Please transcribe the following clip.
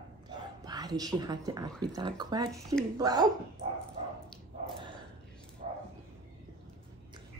Why did she have to ask me that question, bro?